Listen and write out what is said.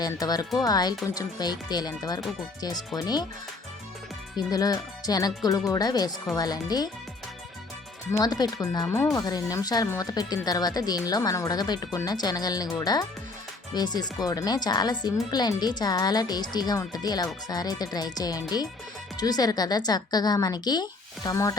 వరకు ఆయిల్ కొంచెం పైకి తేలేంత వరకు కుక్ చేసుకొని ఇందులో శనగలు కూడా వేసుకోవాలండి. మూత పెట్టుకుందాము. ఒక 2 నిమిషాలు మూత పెట్టిన తర్వాత దీనిలో మనం ఉడకబెట్టుకున్న శనగల్ని కూడా వేసేసుకోవడమే. చాలా సింపుల్ అండి, చాలా టేస్టీగా ఉంటుంది. ఇలా ఒకసారి అయితే ట్రై చేయండి. చూసారు కదా, చక్కగా మనకి టమోటా.